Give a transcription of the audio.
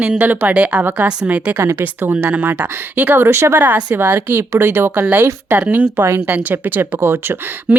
నిందలు పడే అవకాశం అయితే కనిపిస్తూ ఉందన్నమాట. ఇక వృషభ రాశి వారికి ఇప్పుడు ఇది ఒక life turning point అని చెప్పి చెప్పుకోవచ్చు.